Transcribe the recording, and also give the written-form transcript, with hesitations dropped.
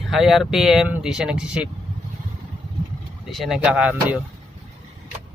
High RPM, di siya nagsisip. Di siya nagkakambyo.